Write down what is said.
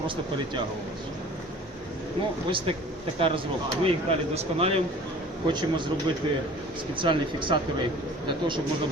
Просто перетягувалося. Ну, ось така розробка. Ми їх далі досконалюємо. Хочемо зробити спеціальні фіксатори для того, щоб можна.